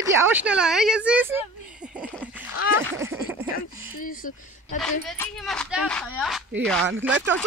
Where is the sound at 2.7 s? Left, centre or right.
Centre.